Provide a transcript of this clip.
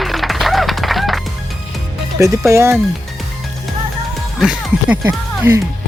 Pwede pa yan.